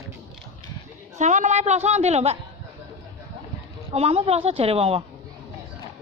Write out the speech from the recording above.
Sama omahe Ploso endi lho, Mbak? Omahmu Ploso jare wong-wong.